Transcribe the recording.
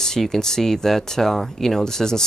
You can see that, you know, this isn't